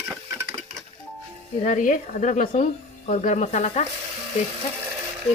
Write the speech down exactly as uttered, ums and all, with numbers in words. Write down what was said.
इधर ये अदरक लहसुन और गरम मसाला का पेस्ट है।